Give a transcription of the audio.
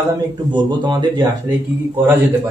আমি একটু বলবো তোমাদের যে আসলে কি কি করা যেতে পারে।